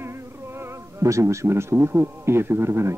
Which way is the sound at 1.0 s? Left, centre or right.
Right.